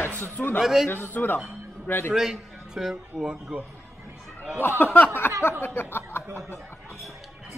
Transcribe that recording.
吃猪脑， Ready？这是猪脑。Ready。 Three, two, one, go.